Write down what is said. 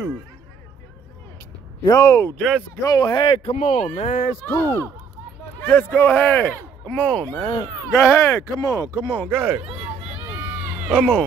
Yo, just go ahead. Come on, man. It's cool. Just go ahead. Come on, man. Go ahead. Come on. Come on. Go ahead. Come on.